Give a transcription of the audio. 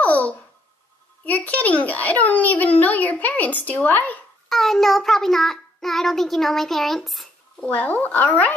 Oh, you're kidding. I don't even know your parents, do I? No, probably not. I don't think you know my parents. Well, all right.